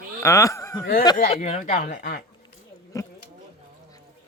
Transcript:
อ้าว เออ เอื้อยอยู่นำเจ้าแหละอ้าย